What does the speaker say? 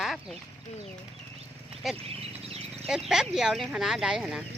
เออ เอ็ดแป๊บเดียวนี่หนนะได้หนนะ